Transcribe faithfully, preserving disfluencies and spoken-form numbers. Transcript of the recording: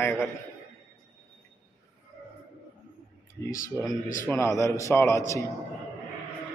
Vinayagar, Eswaran, Viswanathar, Visalakshi.